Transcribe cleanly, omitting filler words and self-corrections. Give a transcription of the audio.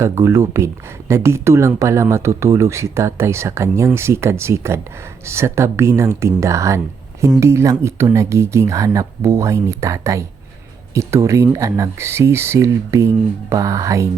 Kagulupid na dito lang pala matutulog si tatay sa kanyang sikad-sikad sa tabi ng tindahan. Hindi lang ito nagiging hanap buhay ni tatay. Ito rin ang nagsisilbing bahay.